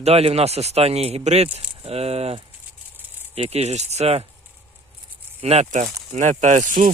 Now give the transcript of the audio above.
Далі в нас останній гібрид. Який же ж це? Нета СУ.